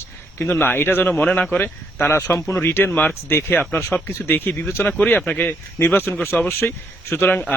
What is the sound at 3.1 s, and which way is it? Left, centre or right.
Speech, left.